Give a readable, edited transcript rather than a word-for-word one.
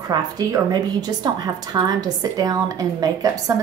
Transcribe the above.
Crafty, or maybe you just don't have time to sit down and make up some